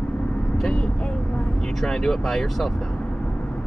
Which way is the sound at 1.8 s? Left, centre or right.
Centre.